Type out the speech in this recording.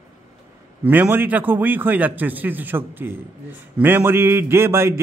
মেমোরিটা খুব উইক হয়ে যাচ্ছে, স্মৃতিশক্তি, memory day by.